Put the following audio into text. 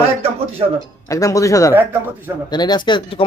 একদম 25,000। একদম 25,000। একদম 25,000। তাহলে এটা আজকে একটু।